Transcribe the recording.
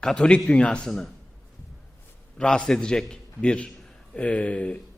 Katolik dünyasını rahatsız edecek bir